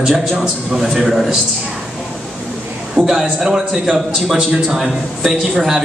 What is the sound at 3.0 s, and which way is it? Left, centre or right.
A man's voice, centre.